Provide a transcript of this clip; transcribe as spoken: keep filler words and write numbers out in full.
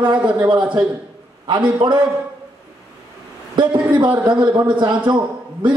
गर्नेवाला छैन। हामी बडो बेफिक्री भएर ढङ्गले भन्न चाहन्छौँ।